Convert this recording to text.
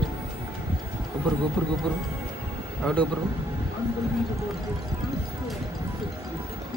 ଉପରକୁ, ଉପରକୁ, ଉପରକୁ, ଆଉ ଟିକେ ଉପରକୁ।